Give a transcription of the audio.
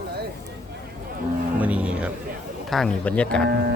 มื้อนี้ครับทางนี้บรรยากาศ